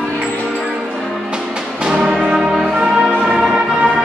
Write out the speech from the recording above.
(no speech)